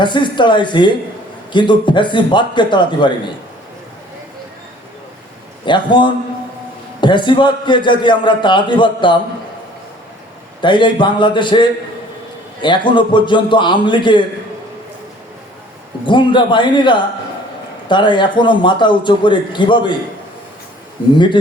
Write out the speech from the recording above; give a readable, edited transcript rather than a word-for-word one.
Fascist তাড়াইছি, কিন্তু ফ্যাসিবাদকে তাড়াতে পারিনি। এখন ফ্যাসিবাদকে যদি আমরা তাড়াতে পারতাম, তাইলে এই বাংলাদেশে এখনো পর্যন্ত আমলিগের গুন্ডা বাহিনীরা তারা এখনো মাথা উঁচু করে কিভাবে মিটিং।